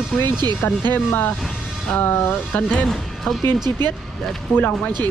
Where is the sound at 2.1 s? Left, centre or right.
Left.